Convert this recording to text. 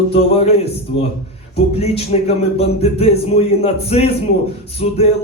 Товариство поплічниками бандитизму і нацизму судило.